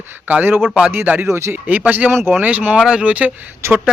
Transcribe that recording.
কাঁধের ওপর পা দিয়ে দাঁড়িয়ে রয়েছে। এই পাশে যেমন গণেশ মহারাজ রয়েছে, ছোট্ট।